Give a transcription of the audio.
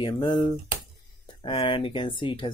And you can see it has